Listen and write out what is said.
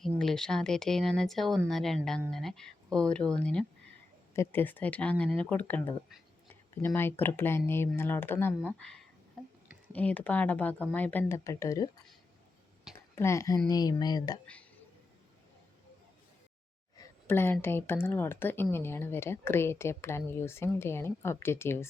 English ആദ്യമായിട്ട് ചെയ്യുന്നതെന്ന് വെച്ചാൽ 1, 2 അങ്ങനെ ഓരോന്നിനും വ്യത്യസ്തമായിട്ട് അങ്ങനെ കൊടുക്കേണ്ടത്. പിന്നെ micro plan name എന്നുള്ളിടത്ത് നമ്മൾ ഏത് പാഠഭാഗവുമായി ബന്ധപ്പെട്ടൊരു പ്ലാൻ നെയിം എഴുതാം. പ്ലാൻ ടൈപ്പ് എന്നുള്ളിടത്ത് ഇങ്ങനെയാണ് വരിക: Create a plan using learning objectives.